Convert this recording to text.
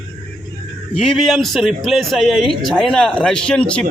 EVMs replace అయ్యాయి China Russian chip.